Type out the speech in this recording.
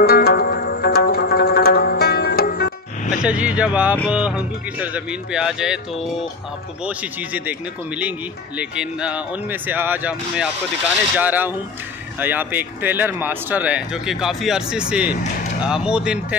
अच्छा जी, जब आप हंगू की सरज़मीन पे आ जाए तो आपको बहुत सी चीज़ें देखने को मिलेंगी, लेकिन उनमें से आज मैं आपको दिखाने जा रहा हूँ। यहाँ पे एक टेलर मास्टर है जो कि काफ़ी अरसे से मोर देन 10।